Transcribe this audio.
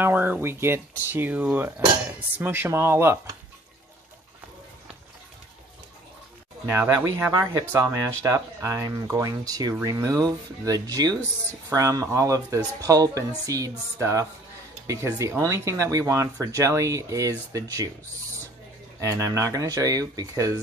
Hour we get to smush them all up. Now that we have our hips all mashed up, I'm going to remove the juice from all of this pulp and seed stuff, because the only thing that we want for jelly is the juice. And I'm not going to show you because